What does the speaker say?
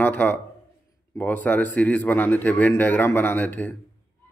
था, बहुत सारे सीरीज़ बनाने थे, वेन डायग्राम बनाने थे।